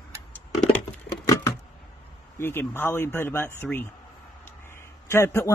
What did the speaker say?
You can probably put about 3. Try to put one.